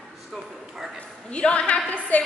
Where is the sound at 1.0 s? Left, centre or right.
Left.